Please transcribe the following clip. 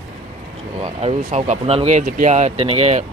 আৰু চাওক, আপোনালোকে যেতিয়া তেনেকৈ।